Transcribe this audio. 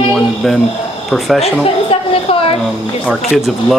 Everyone has been professional. Our kids have loved.